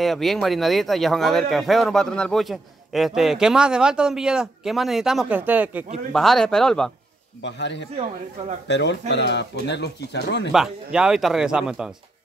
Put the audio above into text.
Bien marinadita, ya van a ver qué feo nos va a tronar el buche. ¿Qué más hace falta, don Villeda? ¿Qué más necesitamos que bajar ese perol, va? Bajar ese perol para poner los chicharrones. Va, ya ahorita regresamos entonces.